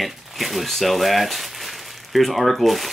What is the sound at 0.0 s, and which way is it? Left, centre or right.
Speech, centre.